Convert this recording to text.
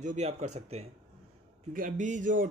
जो भी आप कर सकते हैं। क्योंकि अभी जो